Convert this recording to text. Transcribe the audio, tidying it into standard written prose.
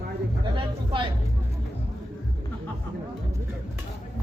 11 to 5.